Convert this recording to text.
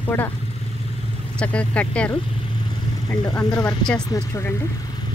కూడా చక్కగా కట్టారు. అండ్ అందరూ వర్క్ చేస్తున్నారు చూడండి.